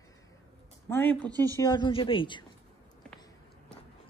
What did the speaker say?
Mai e puțin și ajunge pe aici.